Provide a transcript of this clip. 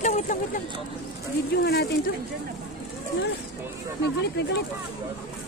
Wait lang, wait lang. Video nga natin to. May galit, may galit.